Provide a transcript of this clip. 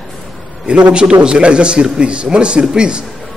Eloko biso tokozela eza surprise. Omoni surprise.